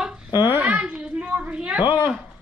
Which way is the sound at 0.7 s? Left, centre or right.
Right.